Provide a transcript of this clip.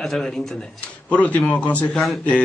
A través de la Intendencia. Por último, concejal,